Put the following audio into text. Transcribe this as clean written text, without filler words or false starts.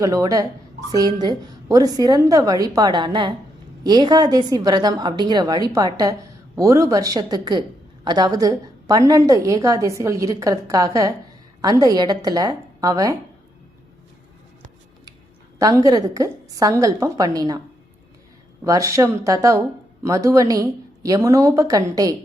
களோட சேர்ந்து ஒரு சிறந்த வழிபாடான ஏகாதசி விரதம் அப்படிங்கிற வழிபாட்டை ஒரு வருஷத்துக்கு, அதாவது 12 ஏகாதசிகள் இருக்கிறதுக்காக அந்த இடத்துல அவன் தங்குறதுக்கு சங்கல்பம் பண்ணினான். வருஷம் ததௌ மதுவனி யமுனோபகண்டே.